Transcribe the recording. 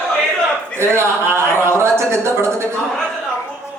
ഏതാ, അവറാച്ചന്റെ എന്താ പടത്തിന്റെ പേര്?